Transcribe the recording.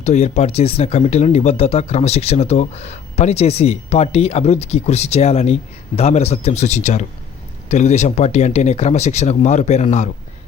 ఏర్పాటు చేసిన కమిటీలను నిబద్ధత, క్రమశిక్షణతో పనిచేసి పార్టీ అభివృద్ధికి కృషి చేయాలని దామెర సత్యం సూచించారు. తెలుగుదేశం పార్టీ అంటేనే క్రమశిక్షణకు మారుపేరన్నారు.